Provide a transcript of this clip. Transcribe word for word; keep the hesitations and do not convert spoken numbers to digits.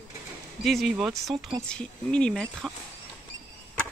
dix-huit volts, cent trente-six millimètres.